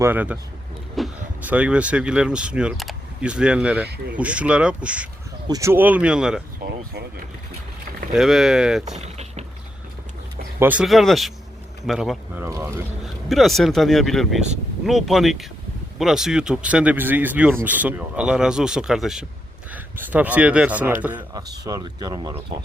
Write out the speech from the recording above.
Bu arada. Saygı ve sevgilerimi sunuyorum. İzleyenlere, kuşçulara, kuşçu olmayanlara. Soru sonra. Evet. Basri kardeşim. Merhaba. Merhaba abi. Biraz seni tanıyabilir miyiz? No panik. Burası YouTube. Sen de bizi izliyormuşsun. Yok abi. Allah razı olsun kardeşim. Bizi tavsiye edersin artık. Aksesuar dükkanım var. Oto.